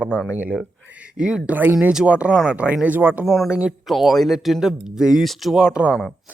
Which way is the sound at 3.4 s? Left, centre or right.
Right.